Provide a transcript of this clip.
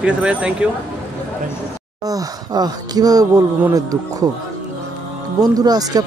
ঠিক আছে ভাইয়া, thank you. আহ আহ কিভাবে বলবো মনের দুঃখ। বন্ধুরা, আজকে।